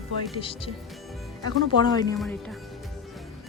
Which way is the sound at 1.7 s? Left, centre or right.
Centre.